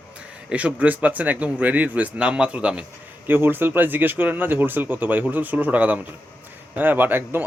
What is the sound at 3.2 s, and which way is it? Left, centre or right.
Speech, right.